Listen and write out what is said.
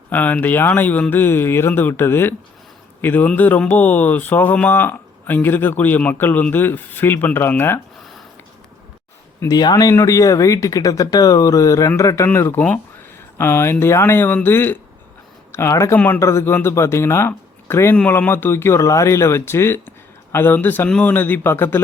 இந்த யானை வந்து இறந்து விட்டது. இது வந்து ரொம்ப சோகமாக இங்கே இருக்கக்கூடிய மக்கள் வந்து ஃபீல் பண்ணுறாங்க. இந்த யானையினுடைய வெயிட் கிட்டத்தட்ட ஒரு 2.5 டன் இருக்கும். இந்த யானையை வந்து அடக்கம் பண்ணுறதுக்கு வந்து பார்த்திங்கன்னா கிரேன் மூலமாக தூக்கி ஒரு லாரியில் வச்சு அதை வந்து சண்முக நதி பக்கத்தில்.